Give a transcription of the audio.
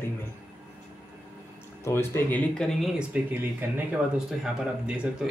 में। तो इस पर क्लिक करेंगे। इस पर क्लिक करने के बाद दोस्तों यहाँ पर आप देख सकते हो।